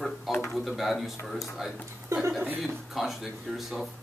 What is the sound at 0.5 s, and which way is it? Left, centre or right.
Speech, centre.